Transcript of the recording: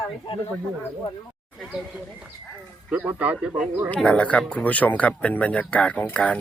นั่นแหละครับคุณผู้ชมครับเป็นบรรยากาศของการ